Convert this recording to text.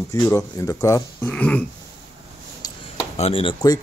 Computer in the car, and in a quick.